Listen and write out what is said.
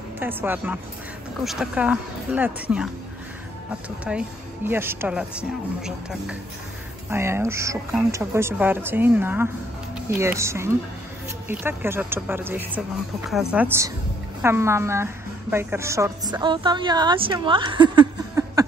Ta jest ładna, tylko już taka letnia. A tutaj jeszcze letnia, o może tak. A ja już szukam czegoś bardziej na jesień. I takie rzeczy bardziej chcę Wam pokazać. Tam mamy biker shorts. O, tam ja się ma.